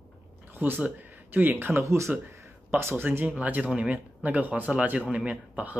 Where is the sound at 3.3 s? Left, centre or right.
Right.